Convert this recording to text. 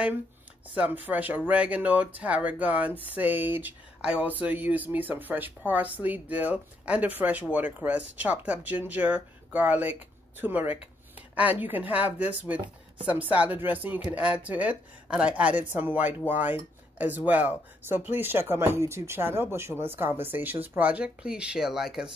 Some fresh oregano, tarragon, sage. I also use me some fresh parsley, dill, and the fresh watercress, chopped up ginger, garlic, turmeric. And you can have this with some salad dressing you can add to it. And I added some white wine as well. So please check out my YouTube channel, Bushwoman's Conversations Project. Please share, like, and